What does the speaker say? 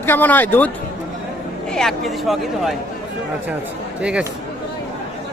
কেমন হয় দুধ? এই 1 কেজি 1.25 কেজি হয়। আচ্ছা আচ্ছা, ঠিক আছে।